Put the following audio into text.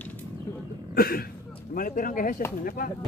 Mali pirang ke heses nanya, Pak.